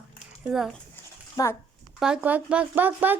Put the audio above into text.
Zor. Bak. Bak bak bak bak bak.